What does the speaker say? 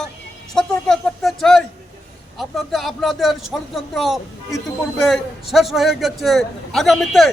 সতর্ক করতে চাই, আপনাদের ষড়যন্ত্র ইতিপূর্বে শেষ হয়ে গেছে। আগামীতে।